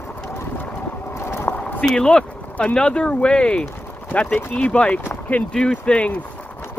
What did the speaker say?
See, look, another way that the e-bike can do things.